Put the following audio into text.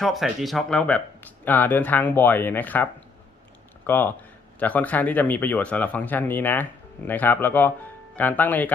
ชอบใส่ G-Shock แล้วแบบเดินทางบ่อยนะครับ ก็จะค่อนข้างที่จะมีประโยชน์สำหรับฟังก์ชันนี้นะครับ แล้วก็การตั้งนาฬิกา